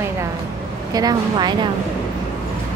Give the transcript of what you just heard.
Rồi, cái đó không phải đâu.